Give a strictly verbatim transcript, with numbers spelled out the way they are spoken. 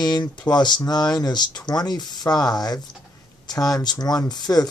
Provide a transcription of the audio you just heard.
Plus nine is twenty-five times one fifth.